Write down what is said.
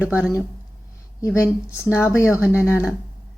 പറഞ്ഞു, ഇവൻ സ്നാപകയോഹന്നാനാണ്.